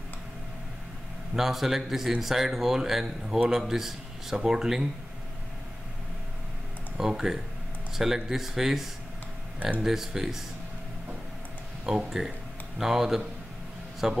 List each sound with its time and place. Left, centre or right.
1.3 s speech: centre
7.0 s speech: centre
9.6 s speech: right
9.8 s speech: centre
12.0 s speech: centre